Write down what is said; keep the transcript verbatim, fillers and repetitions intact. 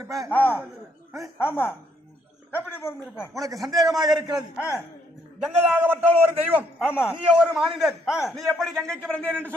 ஆ. ஆமா, எப்படி பிறந்திருப்ப? உனக்கு சந்தேகமாக இருக்கிறது. ஆ. கங்கையாகப்பட்டவள் ஒரு தெய்வம். ஆமா. நீ ஒரு மானிடர். ஆ. நீ எப்படி கங்கைக்கு பிறந்தேன் என்று.